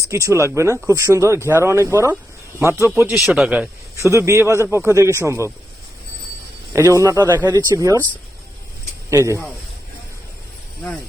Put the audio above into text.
কিছু লাগবে না, খুব সুন্দর, ঘেরও অনেক বড়, মাত্র 2500 টাকায়, শুধু বিয়ে বাজার পক্ষ থেকে সম্ভব। এই যে ওড়নাটা দেখাই দিচ্ছি ভিউয়ার্স, এই যে।